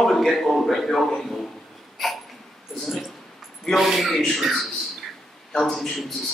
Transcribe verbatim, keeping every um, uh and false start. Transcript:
Will get old, right? We're all getting old, isn't it? We all need insurances, health insurances.